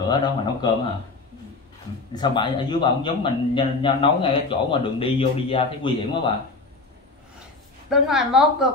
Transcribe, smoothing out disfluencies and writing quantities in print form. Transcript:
Lửa đó mà nấu cơm hả? Sao bà ở dưới bà không giống mình nấu ngay cái chỗ mà đường đi vô đi ra thấy nguy hiểm quá bà. Tính mai mốt.